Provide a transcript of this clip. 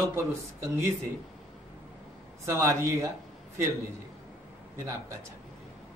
पर उस कंघी से संवारिएगा, फेर लीजिएगा, दिन आपका अच्छा बीतेगा।